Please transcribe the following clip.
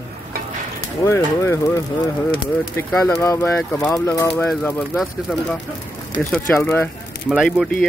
ओए होए होए होए होए होए, टिक्का लगा हुआ है, कबाब लगा हुआ है, ज़बरदस्त किस्म का इस वक्त चल रहा है। मलाई बोटी है।